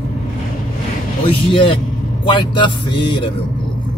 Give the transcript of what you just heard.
Hoje é quarta-feira, meu povo.